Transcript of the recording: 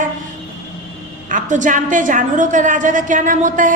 आप तो जानते हैं जानवरों का राजा का क्या नाम होता है?